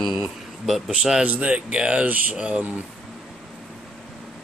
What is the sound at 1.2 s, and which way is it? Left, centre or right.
Speech, right.